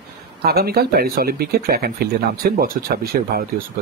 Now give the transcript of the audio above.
আগামীকাল প্যারিস অলিম্পিকে track and ফিল্ডে নামছেন বছর 26-এর ভারতীয় সুপার।